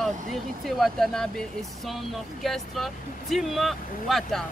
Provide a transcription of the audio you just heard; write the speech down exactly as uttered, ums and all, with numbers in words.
D'Héritier Watanabe et son orchestre Team Wata.